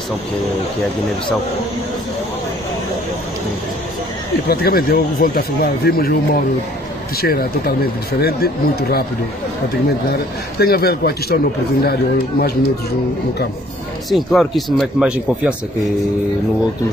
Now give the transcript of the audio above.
Que é a Guiné-Bissau. E praticamente, eu volto a afirmar, vimos o Mauro Teixeira totalmente diferente, muito rápido, praticamente na área. Tem a ver com a questão da oportunidade ou mais minutos no campo? Sim, claro que isso me mete mais em confiança, que no último